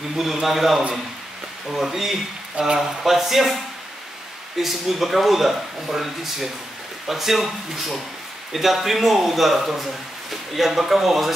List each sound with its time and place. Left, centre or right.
0.1 s speech: centre
2.6 s speech: right
3.0 s speech: centre
4.6 s speech: centre